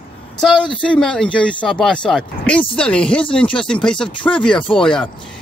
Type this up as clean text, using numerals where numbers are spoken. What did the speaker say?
So the two Mountain Dews side by side. Incidentally, here's an interesting piece of trivia for you.